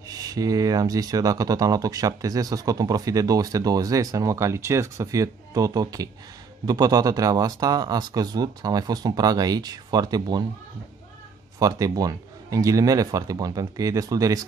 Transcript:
Și am zis eu, dacă tot am luat-o cu 70, să scot un profit de 220, să nu mă calicesc, să fie tot ok. După toată treaba asta a scăzut, a mai fost un prag aici, foarte bun, foarte bun, în ghilimele foarte bun, pentru că e destul de riscant.